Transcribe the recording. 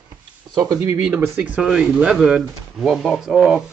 Soccer DBB number 611. One box off.